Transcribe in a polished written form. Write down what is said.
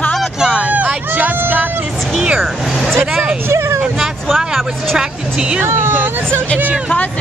Comic-Con. I just got this here today. So and that's why I was attracted to you. because Oh, that's so it's your cousin.